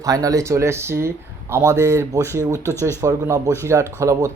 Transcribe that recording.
Finally চলে এসেছি আমাদের উত্তর 24 পরগনা বসিরহাট খোলাবত।